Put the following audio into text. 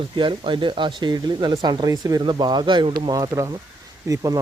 നിർത്തിയാലും അതിന്റെ ആ ഷെയ്ഡിൽ നല്ല സൺറൈസ് വരുന്ന ഭാഗമായതുകൊണ്ട് മാത്രമാണ് ഇതിപ്പോൾ.